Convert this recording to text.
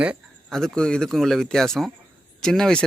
அதுக்கும் இதுக்கும் உள்ள வித்தியாசம். சின்ன வயசுல.